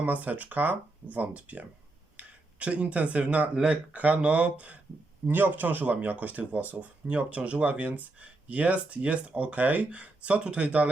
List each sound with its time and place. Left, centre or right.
0.0 s speech: right
3.9 s speech: right
5.2 s speech: right